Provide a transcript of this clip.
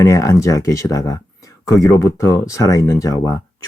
앉아 계시다가 거기로부터 살아있는 자와